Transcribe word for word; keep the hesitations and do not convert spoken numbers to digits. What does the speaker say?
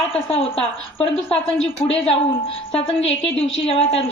तसा होता. परंतु सातसंगजी पुढे जाऊन सातसंगजी एके दिवशी जेव्हा त्या.